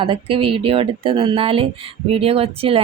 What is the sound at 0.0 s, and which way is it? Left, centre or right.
Speech, right.